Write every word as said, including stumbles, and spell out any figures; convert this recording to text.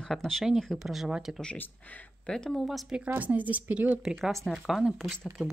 Отношениях и проживать эту жизнь. Поэтому у вас прекрасный здесь период, прекрасные арканы, пусть так и будет.